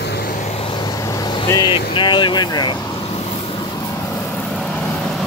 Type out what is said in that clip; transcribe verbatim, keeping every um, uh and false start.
Big gnarly windrow.